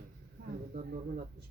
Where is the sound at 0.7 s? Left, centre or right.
Right.